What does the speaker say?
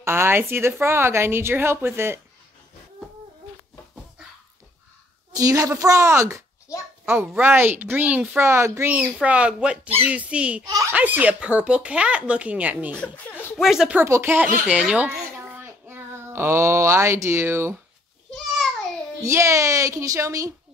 I see the frog. I need your help with it. Do you have a frog? Yep. All right. Green frog, green frog. What do you see? I see a purple cat looking at me. Where's the purple cat, Nathaniel? I don't know. Oh, I do. Yay! Can you show me?